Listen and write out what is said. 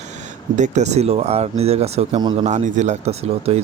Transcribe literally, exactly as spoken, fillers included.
দেখতেছিল, আর নিজের কাছেও কেমন যেন আনইজি লাগতেছিল। তো এই।